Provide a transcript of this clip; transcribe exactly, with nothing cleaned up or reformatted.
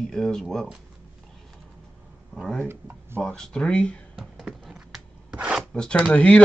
As well. All right, box three. Let's turn the heat